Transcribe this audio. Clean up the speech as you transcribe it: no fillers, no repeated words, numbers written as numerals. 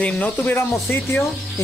Si no tuviéramos sitio,